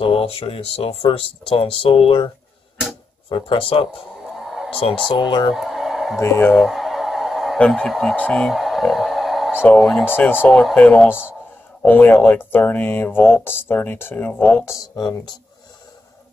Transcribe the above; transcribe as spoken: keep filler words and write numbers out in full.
So I'll show you. So first it's on solar. If I press up, it's on solar. The uh, M P P T. Yeah. So we can see the solar panels only at like thirty volts, thirty-two volts, and